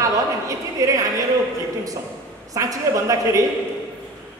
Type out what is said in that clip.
भएन नि, यति धेरै हामीहरू भिक्टिम छौँ। साँच्चीकै भन्दाखेरि।